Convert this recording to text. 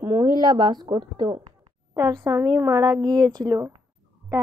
মহিলা বাস করত। তার স্বামী মারা গিয়েছিল।